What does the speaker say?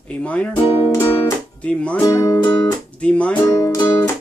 A minor, D minor, D minor.